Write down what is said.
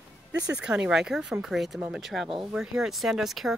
This is Connie Riker from Create the Moment Travel. We're here at Sandos.